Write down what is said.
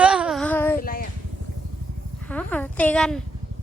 เป็นไรอ่ะ ฮะตีกัน